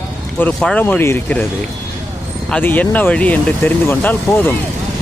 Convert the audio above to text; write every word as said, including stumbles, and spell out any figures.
ஒரு பழமொழி இருக்கிறது. அது என்ன வழி என்று தெரிந்து கொண்டால் போதும்.